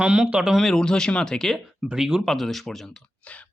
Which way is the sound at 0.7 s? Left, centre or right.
Centre.